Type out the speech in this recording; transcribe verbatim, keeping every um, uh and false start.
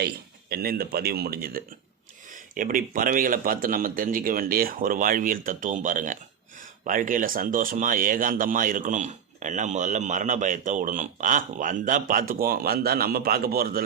என்ன இந்த பதிவு முடிஞ்சுது. எப்படி பறவைகளை பார்த்து நம்ம தெரிஞ்சிக்க வேண்டிய ஒரு வாழ்வியல் தத்துவம் பாருங்கள். வாழ்க்கையில் சந்தோஷமாக ஏகாந்தமாக இருக்கணும். ஏன்னா முதல்ல மரண பயத்தை விடணும். ஆ வந்தால் பார்த்துக்குவோம், வந்தால் நம்ம பார்க்க போகிறது.